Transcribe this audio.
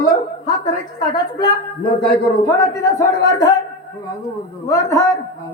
हात धरायची जागा चुकला. मग काय करू? थोडा तिला सोड, वर धर. थोडं अजून वर धरू. वर धर.